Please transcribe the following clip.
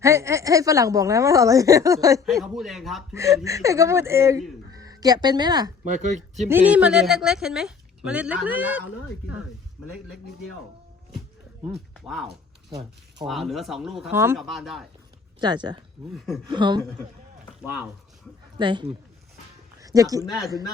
ให้ฝรั่งบอกนะว่าอร่อยไม่อร่อย ให้เขาพูดเองครับทุเรียนที่นี่ ให้เขาพูดเอง แกะเป็นไหมล่ะ ไม่เคยชิม นี่นี่เมล็ดเล็ก ๆ เห็นไหมเมล็ดเล็ก อ่ะนั่นแหละเอาเลยกินเลยเมล็ดเล็กนิดเดียว อืม ว้าว ใช่หอม ว้าวเหลือสองลูกครับ หอม ซื้อกลับบ้านได้ ๆจ้ะจ้ะหอม ว้าว ไหน อืม อย่ากิน คุณแม่คุณแม่